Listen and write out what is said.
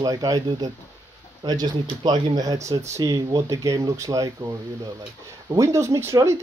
Like I do, that I just need to plug in the headset, see what the game looks like, or, you know, like Windows Mixed Reality.